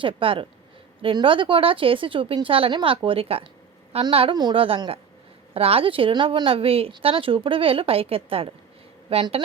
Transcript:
చెప్పారు. రెండోది కూడా చేసి చూపించాలని మా కోరిక అన్నాడు మూడో దొంగ. రాజు చిరునవ్వు నవ్వి తన చూపుడు వేలు పైకెత్తాడు. వెంటనే.